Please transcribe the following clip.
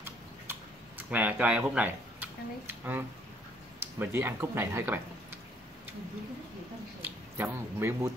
Nè, cho em phút này. Ăn đi. Ừ. Mình chỉ ăn khúc này thôi các bạn. Chấm một miếng muối.